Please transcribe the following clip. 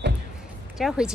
这儿回去。